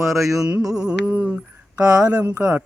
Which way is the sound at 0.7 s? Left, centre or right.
Centre.